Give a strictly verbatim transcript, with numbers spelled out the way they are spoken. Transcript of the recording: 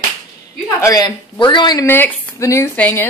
Okay, we're going to mix the new thing.